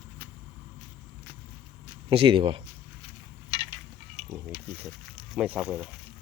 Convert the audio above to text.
จั่งซี้ติบ่ นี่วิธีใส่ ไม้สักไว้บ่